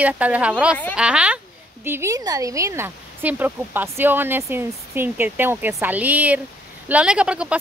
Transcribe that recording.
Está de sabrosa. Ajá. Divina, divina. Sin preocupaciones, sin que tengo que salir. La única preocupación